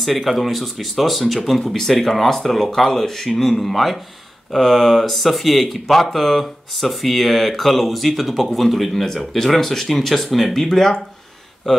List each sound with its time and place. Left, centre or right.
0.0 s speech: centre
9.0 s speech: centre